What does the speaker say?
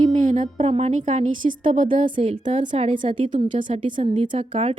मेहनत प्रामाणिक आणि शिस्तबद्ध असेल तर साडेसाती तुमच्यासाठी संधीचा काळ.